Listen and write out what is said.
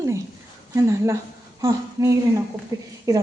ಏನಲ್ಲ, ಹಾಂ, ನೀರಿನ ಕುಪ್ಪಿ ಇದು.